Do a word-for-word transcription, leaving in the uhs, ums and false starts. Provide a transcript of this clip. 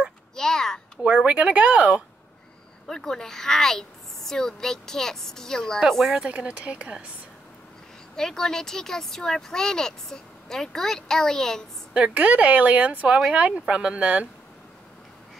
Yeah. Where are we gonna go? We're gonna hide so they can't steal us. But where are they gonna take us? They're gonna take us to our planets. They're good aliens. They're good aliens. Why are we hiding from them then?